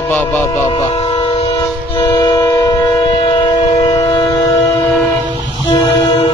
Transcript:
با با با با.